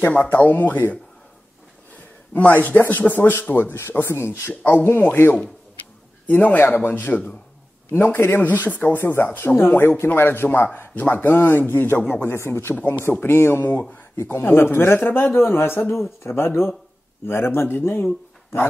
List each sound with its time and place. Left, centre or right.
0.0 s speech: left
2.5 s speech: left
3.9 s speech: left
4.6 s speech: left
12.3 s speech: left
12.7 s speech: left
13.4 s speech: left